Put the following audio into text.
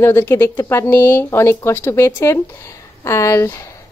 ওদেরকে দেখতে পাননি, অনেক কষ্ট পেয়েছেন। আর।